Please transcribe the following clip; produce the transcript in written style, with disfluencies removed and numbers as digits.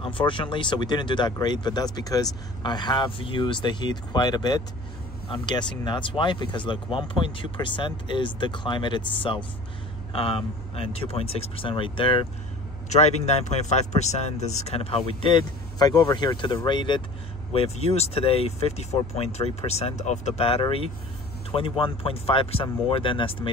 Unfortunately, so we didn't do that great, but that's because I have used the heat quite a bit. I'm guessing that's why, because look, 1.2% is the climate itself, and 2.6% right there. Driving 9.5%, this is kind of how we did. If I go over here to the rated, we've used today 54.3% of the battery, 21.5% more than estimated.